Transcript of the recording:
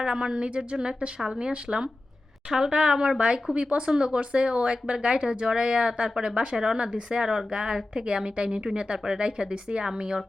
আর আমার নিজের জন্য একটা শাল নিয়ে আসলাম। শালটা আমার ভাই খুবই পছন্দ করছে, ও একবার গাড়িটা জড়াইয়া তারপরে বাসায় রওনা দিছে। আর ওর গা থেকে আমি টাইনে টুইনে তারপরে রাইখা দিছি। আমি ওর।